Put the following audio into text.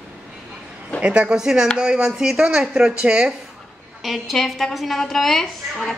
Está cocinando Ivancito, nuestro chef. El chef está cocinando otra vez. Ahora.